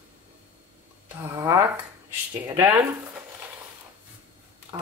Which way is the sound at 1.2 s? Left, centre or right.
Centre.